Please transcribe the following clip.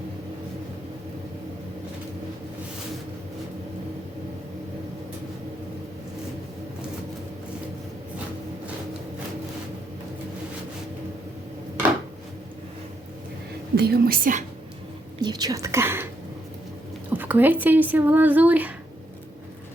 Дивимося, дівчатка. Обквецяюся в глазурь.